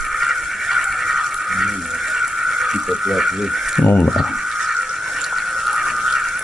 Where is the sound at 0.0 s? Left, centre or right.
Centre.